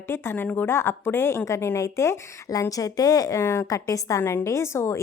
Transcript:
తనని కూడా అప్పుడే ఇంకా నేనైతే లంచ్ అయితే కట్టేస్తానండి. సో.